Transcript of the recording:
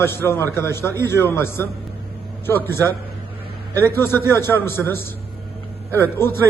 Yoğunlaştıralım arkadaşlar. İyice yoğunlaşsın. Çok güzel. Elektrostatiği açar mısınız? Evet, ultra.